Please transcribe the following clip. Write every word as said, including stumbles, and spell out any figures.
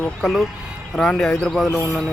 ఒక్కరు రాండి హైదరాబాద్లో ఉన్న.